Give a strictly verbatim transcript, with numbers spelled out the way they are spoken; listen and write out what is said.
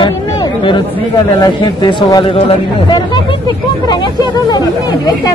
Pero dígale a la gente, eso vale dólar y medio. Pero la gente compra así a dólar y medio. Esta